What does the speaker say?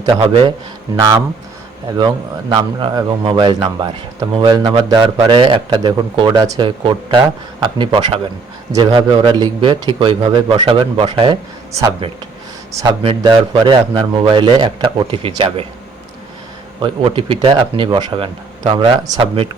হবে নাম এবং মোবাইল নাম্বার। তো মোবাইল নাম্বার দেওয়ার পরে একটা দেখুন কোড আছে, ওই কোডটা আপনি বসাবেন। যেভাবে ওরা লিখবে ঠিক ওইভাবে বসাবেন, বসায় সাবমিট। সাবমিট দেওয়ার পরে আপনার মোবাইলে একটা ওটিপি যাবে, ওই ওটিপিটা আপনি বসাবেন। তো আমরা সাবমিট।